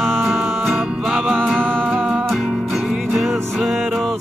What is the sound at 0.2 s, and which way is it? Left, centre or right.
Music, centre.